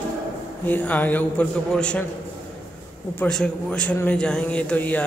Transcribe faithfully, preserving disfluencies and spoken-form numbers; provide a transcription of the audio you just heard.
ये आ गया ऊपर का पोर्शन। ऊपर से पोर्शन में जाएंगे तो ये।